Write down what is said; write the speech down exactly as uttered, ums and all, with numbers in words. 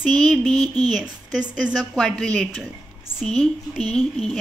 C D E F, this is a quadrilateral. C D E.